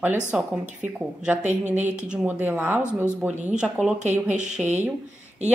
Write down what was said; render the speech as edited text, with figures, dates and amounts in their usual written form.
Olha só como que ficou. Já terminei aqui de modelar os meus bolinhos, já coloquei o recheio. E